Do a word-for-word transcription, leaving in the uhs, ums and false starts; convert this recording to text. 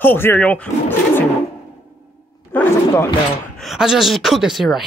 Whole cereal. Cereal. Not as I thought, no. I just, I just cooked the cereal. I